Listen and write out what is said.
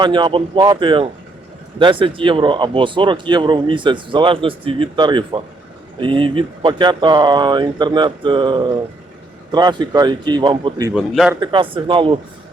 Абонплати 10 євро або 40 євро в місяць, в залежності від тарифа і від пакета інтернет-трафіка, який вам потрібен. Для РТК сигналу.